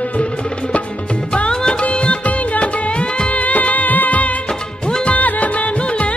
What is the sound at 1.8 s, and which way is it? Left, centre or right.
Music, left.